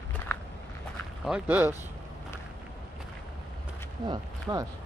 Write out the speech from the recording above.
I like this. Yeah, it's nice.